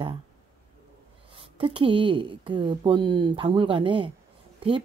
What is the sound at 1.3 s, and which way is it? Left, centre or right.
A woman's voice, centre.